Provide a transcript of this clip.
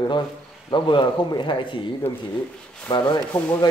Thôi, nó vừa không bị hại chỉ đường chỉ và nó lại không có gây.